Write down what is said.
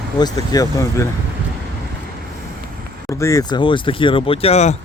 Ось такий автомобіль. Продається ось такий роботяга.